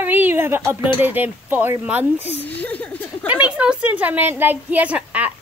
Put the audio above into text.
You haven't uploaded in 4 months. That makes no sense. I meant like he hasn't.